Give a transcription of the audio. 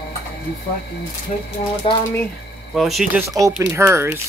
You fucking took one without me? Well, she just opened hers.